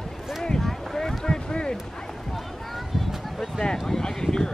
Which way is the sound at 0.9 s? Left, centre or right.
Centre.